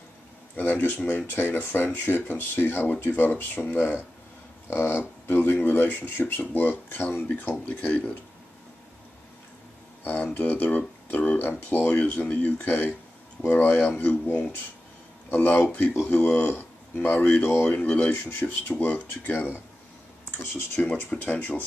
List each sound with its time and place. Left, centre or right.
0.6 s speech: left
7.3 s speech: left
10.0 s speech: left
17.4 s speech: left
17.6 s speech: left
20.5 s speech: left